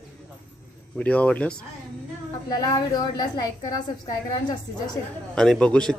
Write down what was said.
Video आवडल्यास आपल्याला हा व्हिडिओ आवडल्यास लाईक करा, सबस्क्राईब करा आणि जास्तीत जास्त शेअर करा. आणि बघू.